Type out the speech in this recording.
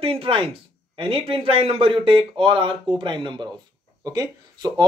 Twin primes, any twin prime number you take, all are coprime number also. Okay, so